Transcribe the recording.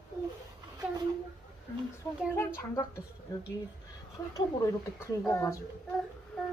손 장갑 꼈어. 여기 손톱으로 이렇게 긁어가지고.